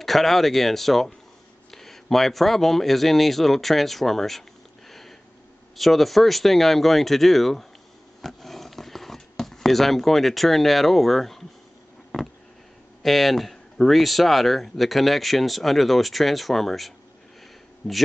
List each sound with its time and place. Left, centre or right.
0.0 s speech: centre
8.2 s a sound: centre
13.0 s speech: centre